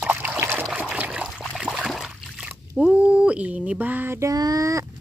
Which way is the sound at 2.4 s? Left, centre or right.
Right.